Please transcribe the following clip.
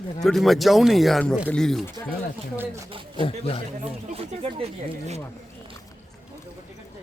တို့ဒီမှာကျောင်းနေရမှာကလေးတွေကို။ ရတယ်။